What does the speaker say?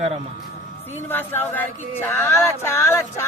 శ్రీనివాసరావు గారికి చాలా చాలా.